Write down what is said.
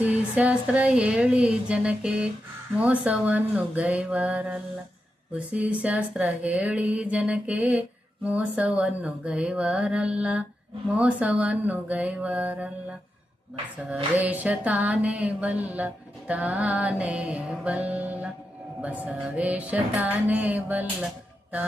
ಶಾಸ್ತ್ರ ಹೇಳಿ ಜನಕ್ಕೆ ಮೋಸವನ್ನು ಗೈವರಲ್ಲ. ಹುಸಿ ಶಾಸ್ತ್ರ ಹೇಳಿ ಜನಕ್ಕೆ ಮೋಸವನ್ನು ಗೈವರಲ್ಲ, ಮೋಸವನ್ನು ಗೈವರಲ್ಲ. ಬಸವೇಶ ತಾನೇ ಬಲ್ಲ, ತಾನೇ ಬಲ್ಲ, ಬಸವೇಶ ತಾನೇ ಬಲ್ಲ.